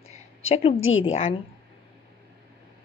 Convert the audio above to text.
شكله جديد يعني.